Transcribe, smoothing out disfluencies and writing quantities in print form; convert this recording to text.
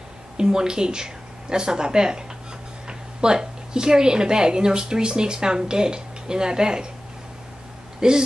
In one cage. That's not that bad. But he carried it in a bag, and there was 3 snakes found dead in that bag. This is